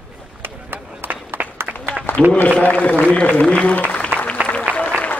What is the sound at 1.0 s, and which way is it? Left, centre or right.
Run, right.